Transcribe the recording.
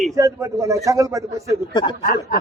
சேத்துப்பட்டு போனா செங்கல்பட்டு பஸ்.